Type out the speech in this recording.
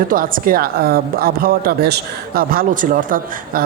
যেহেতু আজকে আবহাওয়াটা বেশ ভালো ছিল, অর্থাৎ।